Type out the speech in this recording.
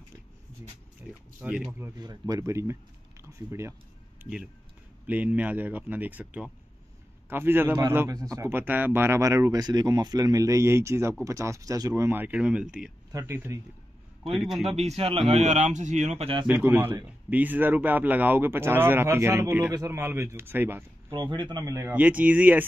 जी। देखो ये बर्बरी में काफ़ी बढ़िया, ये लो प्लेन में आ जाएगा अपना, देख सकते हो आप। काफ़ी ज़्यादा मतलब आपको पता है 12-12 रुपए से देखो मफलर मिल रही है। यही चीज़ आपको 50-50 रुपए में मार्केट में मिलती है। 33। कोई भी बंदा 20,000 लगाए आराम से सीजन में 50,000 कमा लेगा। 20,000 रुपए आप लगाओगे, 50,000 आपकी गारंटी। बोलोगे सर माल भेजो, सही बात है, प्रॉफिट इतना मिलेगा। ये चीज़ ही ऐसी।